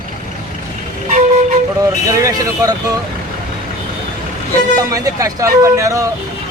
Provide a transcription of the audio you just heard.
ఇప్పుడు రిజర్వేషన్ కొరకు ఎంతమంది కష్టాలు పడినారో.